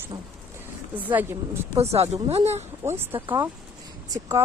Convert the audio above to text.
Ззаді, позаду мене ось така цікава.